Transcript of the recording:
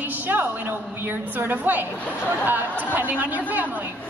Show in a weird sort of way, depending on your family.